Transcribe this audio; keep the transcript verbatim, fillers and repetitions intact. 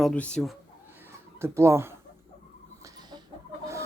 Градусів тепла.